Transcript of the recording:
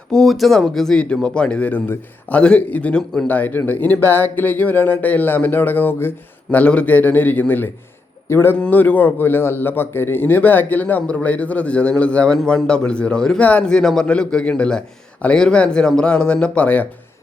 പൂച്ച നമുക്ക് സീറ്റുമ്പോൾ പണി തരുന്നത്. അത് ഇതിനും ഉണ്ടായിട്ടുണ്ട്. ഇനി ബാക്കിലേക്ക് വരികയാണെങ്കിൽ ടൈൽ ലാമ്പിന്റെ അവിടെയൊക്കെ നോക്ക്, നല്ല വൃത്തിയായിട്ട് തന്നെ ഇരിക്കുന്നില്ലേ? ഇവിടെ ഒന്നും ഒരു കുഴപ്പമില്ല, നല്ല പക്കയായിട്ട്. ഇനി ബാക്കിൽ നമ്പർ പ്ലേറ്റ് ശ്രദ്ധിച്ചാൽ നിങ്ങൾ 7100, ഒരു ഫാൻസി നമ്പറിന്റെ ലുക്കൊക്കെ ഉണ്ടല്ലേ, അല്ലെങ്കിൽ ഒരു ഫാൻസി നമ്പർ ആണെന്ന് തന്നെ പറയാം.